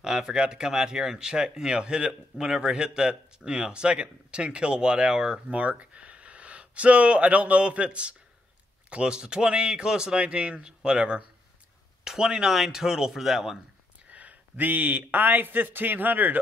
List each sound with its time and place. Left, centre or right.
0.0 s speech: centre
5.5 s a man's voice: right; by 13.6 s centre
14.1 s a man's voice: right